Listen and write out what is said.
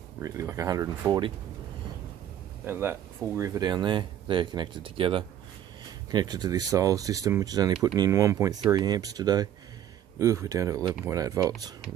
Really like 140. And that Fullriver down there, they're connected together. Connected to this solar system, which is only putting in 1.3 amps today. Ooh, we're down to 11.8 volts.